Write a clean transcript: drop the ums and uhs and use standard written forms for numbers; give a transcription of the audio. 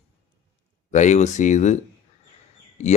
தயவு செய்து.